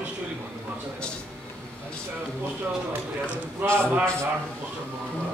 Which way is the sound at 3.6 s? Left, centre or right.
Right.